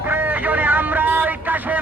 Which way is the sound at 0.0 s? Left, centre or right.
Centre.